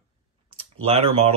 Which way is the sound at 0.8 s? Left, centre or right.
Right.